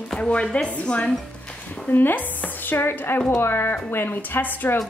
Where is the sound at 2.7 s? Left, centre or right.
Left.